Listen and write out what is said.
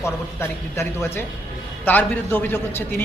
পরবর্তী তারিখ নির্ধারিত হয়েছে। তার বিরুদ্ধে অভিযোগ হচ্ছে তিনি।